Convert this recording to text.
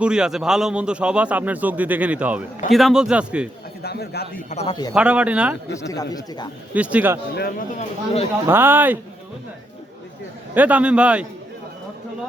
গুড়ি আছে, ভালো মন্দ সব আছে, আপনার চোখ দিয়ে দেখে নিতে হবে। কি দাম বলছে আজকে? ফাটাফাটি না? 20 টাকা, 20 টাকা। 20 টাকা। ভাই, এ তামিম ভাই।